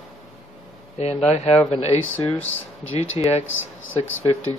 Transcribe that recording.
And I have an Asus GTX 650